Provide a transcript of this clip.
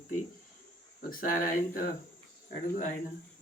ఒకసారి ఆయనతో అడుగు ఆయన.